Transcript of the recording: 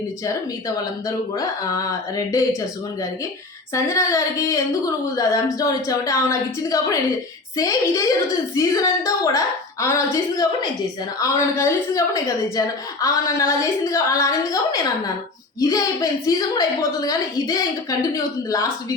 ఇచ్చారు. మిగతా వాళ్ళందరూ కూడా రెడ్డే ఇచ్చారు సుమన్ గారికి. సంజన గారికి ఎందుకు నువ్వు థమ్స్ డౌన్ ఇచ్చావంటే ఆమె నాకు ఇచ్చింది కాబట్టి నేను సేమ్ ఇదే జరుగుతుంది సీజన్ అంతా కూడా. ఆమె నాకు చేసింది కాబట్టి నేను చేశాను, ఆమె నన్ను కదిలించింది కాబట్టి నేను కదిలించాను, ఆమె నన్ను అలా చేసింది అలా అనింది కాబట్టి నేను అన్నాను. ఇదే అయిపోయింది, సీజన్ కూడా అయిపోతుంది కానీ ఇదే ఇంకా కంటిన్యూ అవుతుంది లాస్ట్ వీక్.